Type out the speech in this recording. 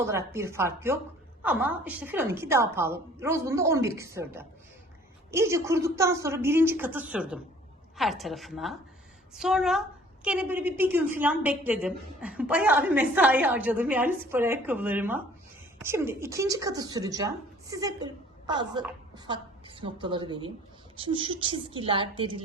Olarak bir fark yok. Ama işte Filo'nunki daha pahalı. Rosemun'da 11 küsürdü. İyice kuruduktan sonra birinci katı sürdüm her tarafına. Sonra gene böyle bir gün falan bekledim. Bayağı bir mesai harcadım yani spor ayakkabılarıma. Şimdi ikinci katı süreceğim. Size böyle bazı ufak püf noktaları vereyim. Şimdi şu çizgiler, deriler.